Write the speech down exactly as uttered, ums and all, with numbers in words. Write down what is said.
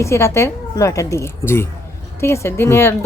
রাতের নয়টার দিকে। জি। ঠিক আছে, দিনের।